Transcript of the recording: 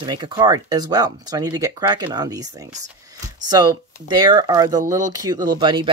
To make a card as well. So I need to get cracking on these things. So there are the little cute little bunny.